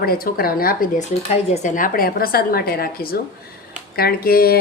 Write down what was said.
આપણે છોકરાઓને આપી દઈશું, ખાઈ જશે અને આપણે આ પ્રસાદ માટે રાખીશું, કારણ કે.